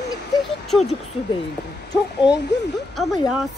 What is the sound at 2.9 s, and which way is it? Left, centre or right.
Speech, centre.